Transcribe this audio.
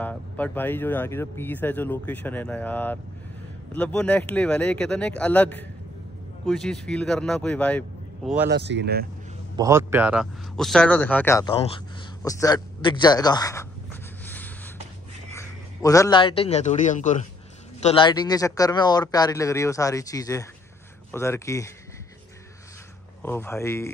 But भाई जो यहाँ की जो पीस है, जो लोकेशन है ना यार, मतलब वो नेक्स्ट लेवल है। ये कहते हैं ना एक अलग कोई चीज़ फील करना, कोई वाइब, वो वाला सीन है, बहुत प्यारा। उस साइड और दिखा के आता हूँ, उस साइड दिख जाएगा। उधर लाइटिंग है थोड़ी अंकुर, तो लाइटिंग के चक्कर में और प्यारी लग रही है वो सारी चीज़ें उधर की। ओ भाई।